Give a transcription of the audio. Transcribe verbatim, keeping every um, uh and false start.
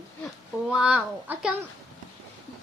Wow, I can.